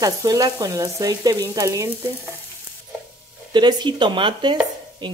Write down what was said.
Cazuela con el aceite bien caliente. 3 jitomates en